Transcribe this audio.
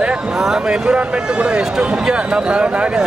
ನಮ್ಮ ಎನ್ವಿರಾನ್ಮೆಂಟ್ ಕೂಡ ಎಷ್ಟು ಮುಖ್ಯ ನಮ್ಮ.